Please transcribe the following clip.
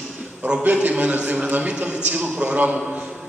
Робити, ми з ним намітили цілу програму.